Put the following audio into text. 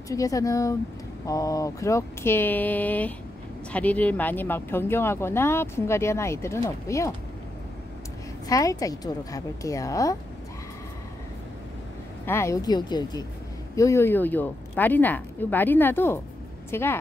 이쪽에서는 그렇게 자리를 많이 막 변경하거나 분갈이한 아이들은 없고요. 살짝 이쪽으로 가볼게요. 자, 아, 여기 요 마리나, 요 마리나도 제가